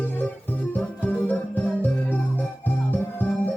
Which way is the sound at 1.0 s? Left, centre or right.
Left.